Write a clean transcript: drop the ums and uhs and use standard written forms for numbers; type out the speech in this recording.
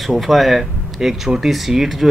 Sofa है, एक छोटी सीट जो।